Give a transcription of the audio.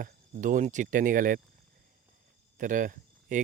दोन चिठ्ठ्या निघाल्या आहेत. तर एक.